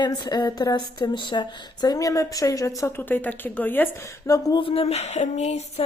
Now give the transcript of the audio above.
Więc teraz tym się zajmiemy. Przejrzę, co tutaj takiego jest. No głównym miejscem